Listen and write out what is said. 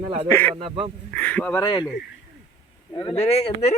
അതുവഴി വന്നപ്പം പറയല്ലേ, എന്തൊരു?